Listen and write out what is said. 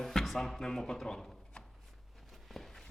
Сам пневмопатрон.